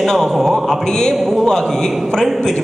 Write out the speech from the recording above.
என்ன ஆகும், அப்படியே மூவ் ஆகி ஃப்ரண்ட் பேஜ்.